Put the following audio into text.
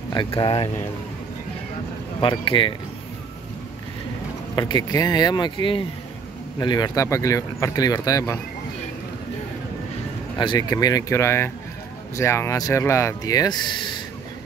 Acá en el parque, ¿qué se llama aquí? La Libertad, Parque Libertad, va. Así que miren qué hora es. O sea, van a ser las 10.